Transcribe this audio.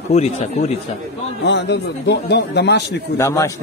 Курица, курица. А, да, домашний курица. Домашний.